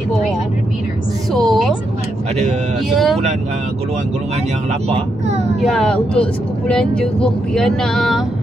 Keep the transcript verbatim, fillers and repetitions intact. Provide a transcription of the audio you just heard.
So Ada Ya. Sekumpulan uh, golongan-golongan yang lapar. Ya, untuk sekumpulan jerung piranha.